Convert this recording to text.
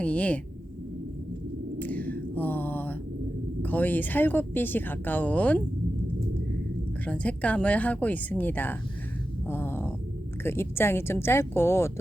거의 살구빛이 가까운 그런 색감을 하고 있습니다. 그 잎장이 좀 짧고 또